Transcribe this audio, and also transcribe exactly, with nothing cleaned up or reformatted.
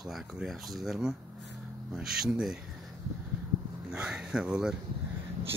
Ko'ryapsizlarmi? Mana shunday bular.